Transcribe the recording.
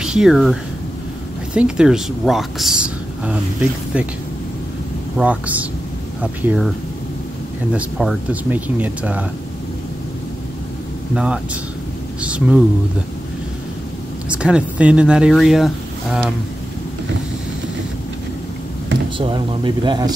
Here, I think there's rocks, big thick rocks up here in this part that's making it not smooth. It's kind of thin in that area. So I don't know, maybe that has